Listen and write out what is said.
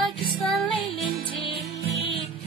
Kisuan lei len di.